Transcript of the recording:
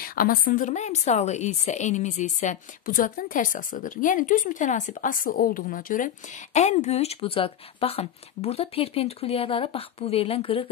Amma sındırma əmsalı isə, enimiz isə bucaqdan tərs asılıdır. Yəni düz mütənasib asılı olduğuna görə ən böyük bucaq, baxın, burada perpendikulyarlara bax bu verilən qırıq.